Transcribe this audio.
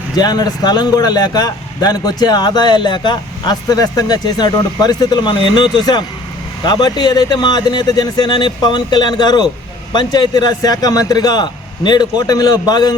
జానడు స్థలం కూడా లేక, దానికి వచ్చే ఆదాయాలు లేక అస్తవ్యస్తంగా చేసినటువంటి పరిస్థితులు మనం ఎన్నో చూసాం. కాబట్టి ఏదైతే మా అధినేత జనసేనాని పవన్ కళ్యాణ్ గారు పంచాయతీరాజ్ శాఖ మంత్రిగా నేడు కూటమిలో భాగంగా.